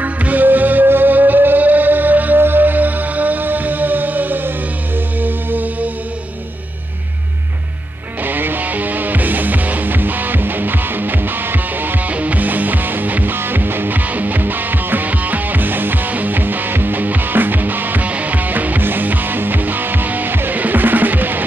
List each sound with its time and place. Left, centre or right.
0.0 s music: right
8.2 s music: right